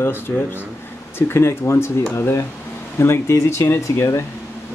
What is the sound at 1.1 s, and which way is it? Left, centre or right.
Speech, left.